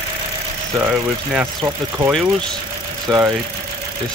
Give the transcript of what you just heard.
So we've now swapped the coils. So this